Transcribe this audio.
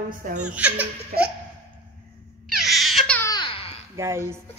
Sausaw suka. Guys.